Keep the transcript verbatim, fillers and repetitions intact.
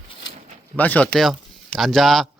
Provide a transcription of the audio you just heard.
맛이 어때요? 앉아.